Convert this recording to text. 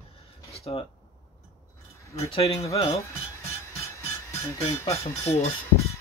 Start rotating the valve and going back and forth.